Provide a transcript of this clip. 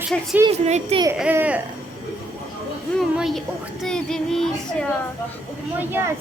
Наша ціль знайти ну, мої. Ух ти, дивіться, моя.